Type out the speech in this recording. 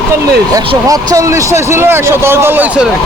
145 চাইছিল, 110 দল হয়েছে।